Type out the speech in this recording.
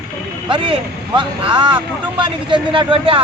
మరి ఆ కుటుంబానికి చెందినటువంటి.